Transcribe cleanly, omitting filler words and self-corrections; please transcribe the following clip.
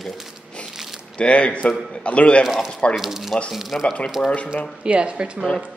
Dang, so I literally have an office party in less than, no, about 24 hours from now? Yes, for tomorrow.